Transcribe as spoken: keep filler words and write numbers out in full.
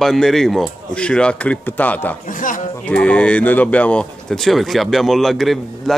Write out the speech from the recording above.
Banneremo, uscirà criptata. Che noi dobbiamo. Attenzione perché abbiamo la, la